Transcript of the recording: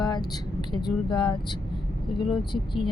গাছ, খেজুর গাছ, এগুলো হচ্ছে কি।